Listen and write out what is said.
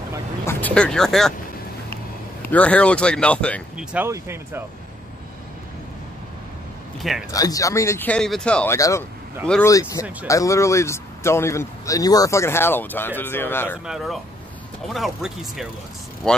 Am I green? Dude, your hair looks like nothing. Can you tell? You can't even tell. You can't even tell. I mean, you can't even tell. Like, I don't, literally, No, it's the same shit. I literally just don't even, and you wear a fucking hat all the time, so it doesn't even matter. It doesn't matter at all. I wonder how Ricky's hair looks. Why